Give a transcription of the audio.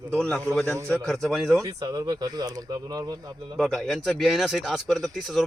2 लाख रुपये त्यांचं खर्च पाणी जाऊन. 30,000 रुपये खर्च झाला फक्त नॉर्मल आपल्याला. बघा, यांचं बियाण्यासहित आजपर्यंत 30,000.